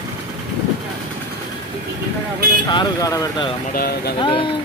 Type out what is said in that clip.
Car కాడ పెడతారు అన్నమాట.